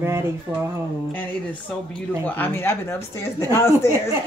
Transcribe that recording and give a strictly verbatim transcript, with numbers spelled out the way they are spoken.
Ready for a home. And it is so beautiful. I mean, I've been upstairs, downstairs.